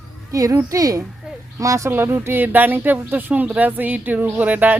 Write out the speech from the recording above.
কি রুটি? মাশাআল্লাহ, রুটি ডাইনিং টেবিল তো সুন্দর আছে, ইটের উপরে।